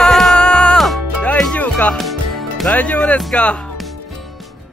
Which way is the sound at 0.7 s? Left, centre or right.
Centre.